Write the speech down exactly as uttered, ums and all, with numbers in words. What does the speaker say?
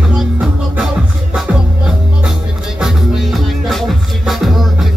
One to approach it, from one motion, make it sway like the ocean. The earth is.